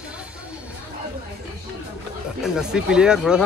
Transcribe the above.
लस्सी P लिया थोड़ा सा।